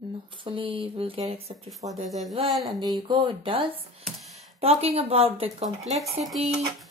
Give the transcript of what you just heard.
And hopefully we'll get accepted for this as well. And there you go, it does. Talking about the complexity.